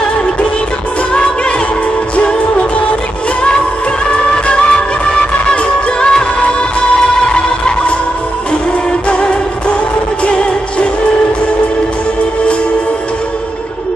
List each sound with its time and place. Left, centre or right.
4.1 s music: left
9.1 s music: left